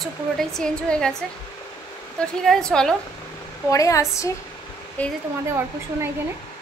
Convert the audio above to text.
পুরোটাই চেঞ্জ হয়ে গেছে। তো ঠিক আছে চলো পরে আসছি। এই যে তোমাদের অর্ক সোনা এখানে।